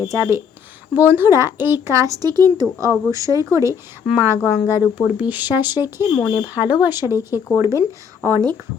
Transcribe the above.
যাবে। বন্ধুরা, এই কাজটি কিন্তু অবশ্যই করে মা গঙ্গার উপর বিশ্বাস রেখে, মনে ভালোবাসা রেখে করবেন, অনেক।